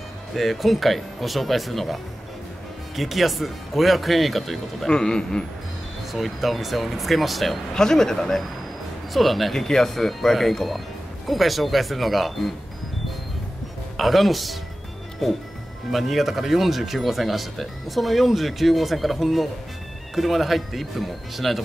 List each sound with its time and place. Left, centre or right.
0.3 s speech: centre
3.0 s speech: centre
4.9 s speech: centre
6.1 s speech: centre
7.7 s speech: centre
9.6 s speech: centre
13.9 s speech: centre